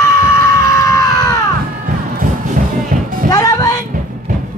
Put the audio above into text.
여러분!